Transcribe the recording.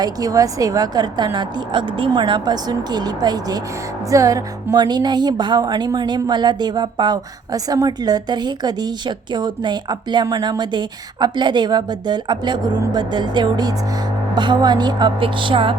किंवा सेवा करताना ती अगदी मनापासून केली पाहिजे. जर मनी नाही भाव आणि म्हणे मला देवा पाव असं म्हटलं तर हे कधीही शक्य होत नाही. आपल्या मनामध्ये आपल्या देवाबद्दल, आपल्या गुरूंबद्दल तेवढीच भाव आणि अपेक्षा.